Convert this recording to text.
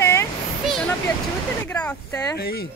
Ti sono piaciute le grotte? Sì.